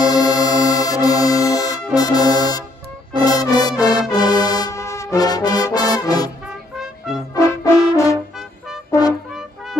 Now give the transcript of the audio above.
(no speech)